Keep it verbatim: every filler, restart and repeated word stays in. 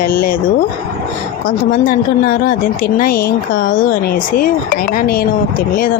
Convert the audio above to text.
వెళ్ళలేదు. కొంతమంది అంటున్నారు అది తిన్నా ఏం కాదు అనేసి, అయినా నేను తినలేదు.